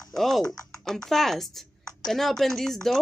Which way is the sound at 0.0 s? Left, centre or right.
Centre.